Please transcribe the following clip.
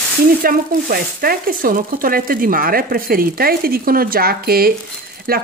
Iniziamo con queste che sono cotolette di mare preferite e ti dicono già che la